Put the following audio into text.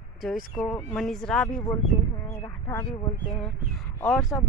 जो इसको मनिजरा भी बोलते हैं, राठा भी बोलते हैं और सब।